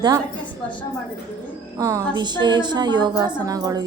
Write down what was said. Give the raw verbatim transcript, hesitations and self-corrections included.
ಸ್ಪರ್ಶ ಮಾಡಿರ್ತೀವಿ. ವಿಶೇಷ ಯೋಗಾಸನಗಳು.